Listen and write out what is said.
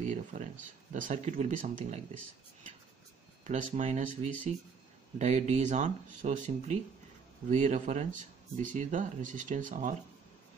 V reference. The circuit will be something like this: plus minus VC, diode D is on, so simply V reference, this is the resistance R.